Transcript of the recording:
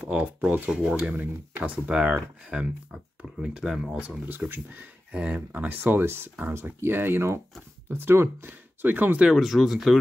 Of Broadsword Wargaming in Castlebar. I'll put a link to them also in the description. And I saw this and I was like, yeah, you know, let's do it. So he comes there with his rules included.